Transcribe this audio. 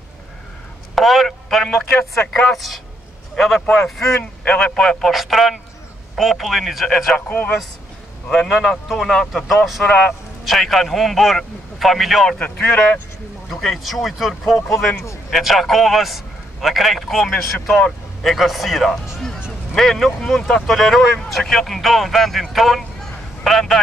Por për më keq se kaq, edhe po e fyn, edhe po e poshtron popullin e Gjakovës dhe nënat tona të dashura që i kanë humbur familjarët e tyre, duke i quajtur popullin e Gjakovës dhe krejt kombin shqiptar egërsira. Ne nuk mund ta tolerojmë që kjo të ndodhë në vendin tonë, prandaj.